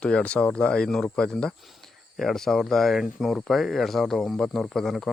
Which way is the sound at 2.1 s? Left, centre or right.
Centre.